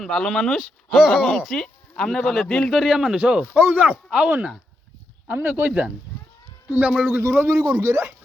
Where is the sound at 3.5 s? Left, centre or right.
Right.